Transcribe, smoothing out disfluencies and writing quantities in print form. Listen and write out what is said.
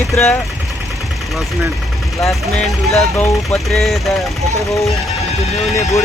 मित्र, classmate. Classmate Vilas भाऊ पत्रे, पत्रे भाऊ, आमचे मेवणे. बोर्ड.